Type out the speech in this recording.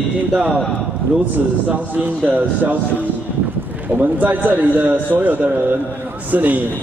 听到如此伤心的消息，我们在这里的所有的人是你。